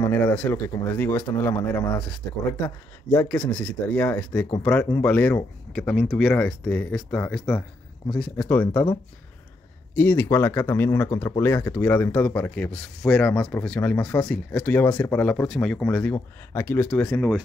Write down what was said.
Manera de hacerlo, que como les digo, esta no es la manera más correcta, ya que se necesitaría comprar un valero que también tuviera ¿cómo se dice? Esto dentado, y de igual acá también una contrapolea que tuviera dentado para que, pues, fuera más profesional y más fácil. Esto ya va a ser para la próxima. Yo, como les digo, aquí lo estuve haciendo.